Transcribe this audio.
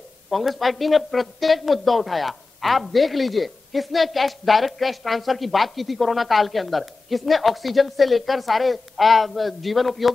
Congress party ने प्रत्येक मुद्दा उठाया। आप देख लीजिए किसने direct cash transfer की बात की थी कोरोना काल के अंदर, किसने ऑक्सीजन से लेकर सारे जीवन उपयोगी।